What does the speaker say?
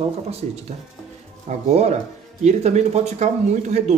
O capacete, tá? Agora, e ele também não pode ficar muito redondo.